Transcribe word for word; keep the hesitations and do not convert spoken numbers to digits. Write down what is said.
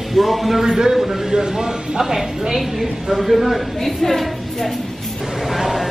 We're open every day whenever you guys want. Okay, thank you. Have a good night. You too. Yeah.